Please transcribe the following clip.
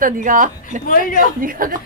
네가. 뭘요? 네가.